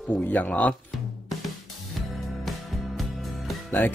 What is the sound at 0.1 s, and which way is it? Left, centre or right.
Speech, left.